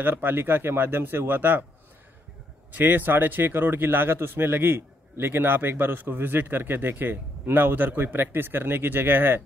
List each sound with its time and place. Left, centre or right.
0.0 s a man's voice: right
2.7 s a man's voice: right